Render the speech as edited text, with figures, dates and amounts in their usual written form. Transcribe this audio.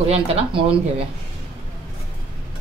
करूया आणि त्याला मळून घेऊया.